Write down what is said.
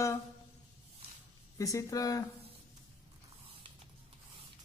Visitra.